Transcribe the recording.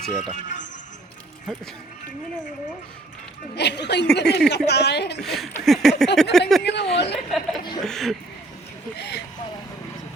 ചേട്ടാ. ഇങ്ങനെ.